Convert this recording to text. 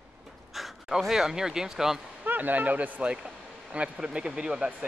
Oh hey, I'm here at Gamescom, and then I noticed like I'm gonna have to make a video of that.